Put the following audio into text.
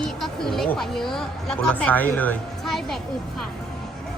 ก็คือเล็กกว่าเยอะ แล้ว คนละ ก็แบต ไซส์เลย ใช่แบตอึดค่ะ